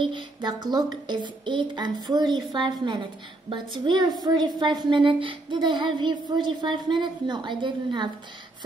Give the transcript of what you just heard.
The clock is 8 and 45 minutes. But where 45 minutes? Did I have here 45 minutes? No, I didn't have.